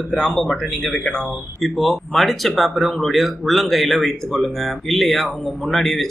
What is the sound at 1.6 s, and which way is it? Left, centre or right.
Speech, centre.